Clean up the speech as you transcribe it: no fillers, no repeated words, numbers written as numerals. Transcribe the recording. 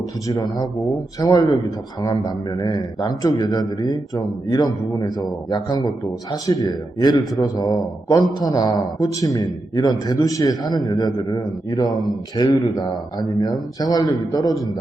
부지런하고 생활력이 더 강한 반면에 남쪽 여자들이 좀 이런 부분에서 약한 것도 사실이에요. 예를 들어서 껀터나 호치민 이런 대도시에 사는 여자들은 이런 게으르다 아니면 생활력이 떨어진다.